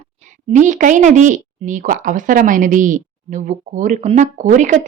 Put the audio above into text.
నీకైనది, నీకు అవసరమైనది, నువ్వు కోరుకున్న కోరిక.